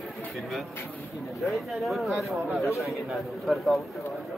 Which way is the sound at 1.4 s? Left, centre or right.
Centre.